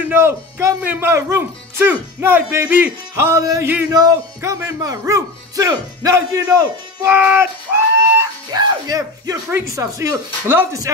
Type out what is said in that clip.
Know, come in my room tonight, baby. Holla, you know, come in my room tonight, you know. What? What? Yeah, you're freaky stuff. So you love this.